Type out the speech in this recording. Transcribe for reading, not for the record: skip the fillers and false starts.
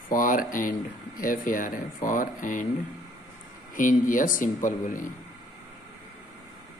Far and, FAR है, far and hinge या simple बोले।